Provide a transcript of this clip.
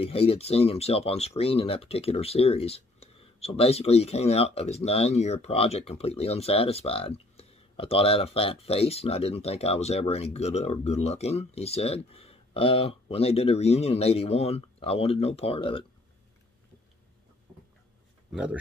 He hated seeing himself on screen in that particular series. So basically, he came out of his 9-year project completely unsatisfied. I thought I had a fat face, and I didn't think I was ever any good or good-looking, he said. When they did a reunion in 81, I wanted no part of it. Another